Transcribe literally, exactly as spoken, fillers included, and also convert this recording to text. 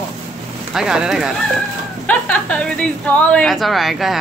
I got it, I got it. Everything's falling. That's all right, go ahead.